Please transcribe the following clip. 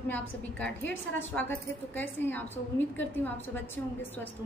में आप सभी का ढेर सारा स्वागत है। तो कैसे हैं आप सब? उम्मीद करती हूँ आप सब अच्छे होंगे, स्वस्थ होंगे।